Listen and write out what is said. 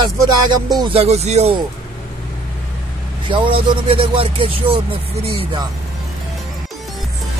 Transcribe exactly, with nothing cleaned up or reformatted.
Svuota la cambusa così, oh! C'avevo l'autonomia di qualche giorno, è finita.